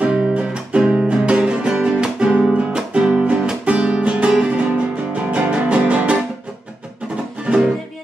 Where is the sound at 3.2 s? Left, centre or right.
Right.